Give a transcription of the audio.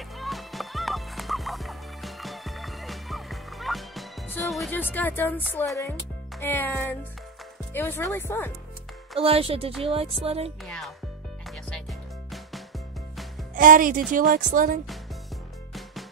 So we just got done sledding, and it was really fun. Elijah, did you like sledding? Meow. And yes, I did. Addie, did you like sledding?